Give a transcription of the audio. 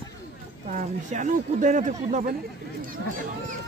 सानो कुद्दैन थियो, कुद्न पनि।